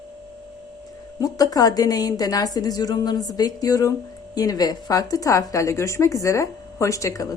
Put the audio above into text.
Mutlaka deneyin. Denerseniz yorumlarınızı bekliyorum. Yeni ve farklı tariflerle görüşmek üzere. Hoşça kalın.